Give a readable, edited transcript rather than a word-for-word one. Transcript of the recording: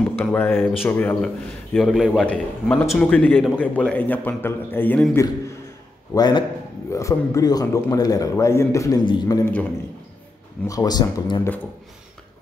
Bakkan, waaye bu soobee Yàlla yow rek lay waatee. Man nag su ma koy liggéey, dama koy boole ay ñàppantal ak ay yeneen mbir, waaye nag dafa am mbir yoo xam ne doo ko mën a leeral. Waaye yéen def leen lii ma leen jox nii, mu xaw a simple, ngeen def ko.